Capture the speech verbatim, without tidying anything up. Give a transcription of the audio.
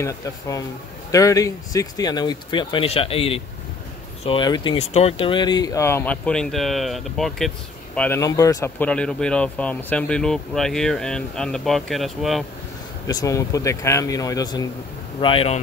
From thirty, sixty, and then we finish at eighty. So everything is torqued already. Um, I put in the, the buckets by the numbers. I put a little bit of um, assembly lube right here and on the bucket as well. Just when we put the cam, you know, it doesn't ride on.